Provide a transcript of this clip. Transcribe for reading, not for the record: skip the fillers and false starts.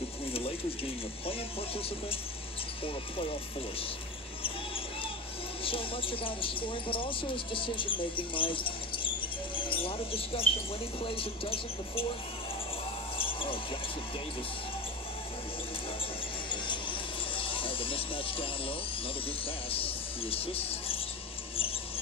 Between the Lakers being a play-in participant or a playoff force. So much about his scoring, but also his decision-making, Mike. A lot of discussion when he plays and doesn't in the fourth. Oh, Jackson Davis had the mismatch down low. Another good pass. The assist.